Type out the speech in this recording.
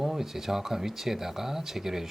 이제 정확한 위치에다가 체결해.